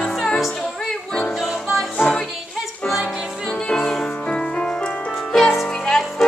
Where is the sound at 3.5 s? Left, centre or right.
Centre.